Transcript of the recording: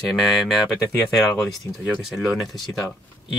Me apetecía hacer algo distinto, yo que sé, lo necesitaba. Y